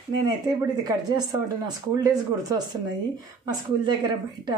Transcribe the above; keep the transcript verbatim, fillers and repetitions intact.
నేనైతే ఇప్పుడు ఇది కట్ చేస్తూ ఉంటే నా స్కూల్ డేస్ గుర్తు వస్తున్నాయి. మా స్కూల్ దగ్గర బయట.